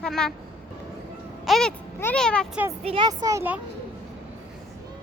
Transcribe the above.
Tamam. Evet, nereye bakacağız Dila, söyle.